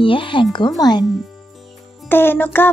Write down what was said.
හැඟුමන්. තේනුකා.